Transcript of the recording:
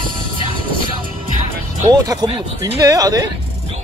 다 건물 있네, 안에?